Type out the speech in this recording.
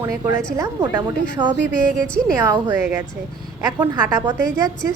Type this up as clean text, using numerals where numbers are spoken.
মনে করেছিলাম মোটামুটি সবই পেয়ে গেছি, নেওয়াও হয়ে গেছে। এখন হাঁটা পথেই যাচ্ছি।